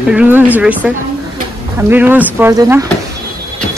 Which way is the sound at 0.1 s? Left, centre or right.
Centre.